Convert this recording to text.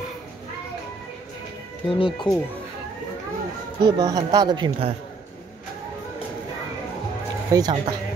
Uniqlo，日本很大的品牌，非常大。